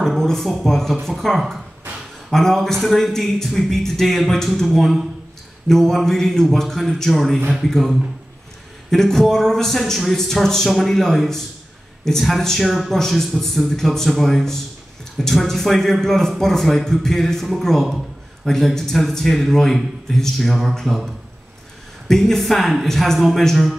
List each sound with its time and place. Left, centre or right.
0.0 s a man's voice: centre
0.9 s a man's voice: centre
2.3 s speech: centre
5.7 s a man's voice: centre
7.3 s speech: centre
7.6 s a man's voice: centre